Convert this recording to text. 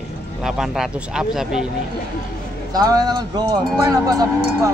800 up sapi ini. Sampai nang gowo. Enak sapi.